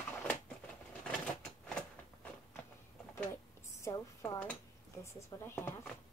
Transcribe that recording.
But so far, this is what I have.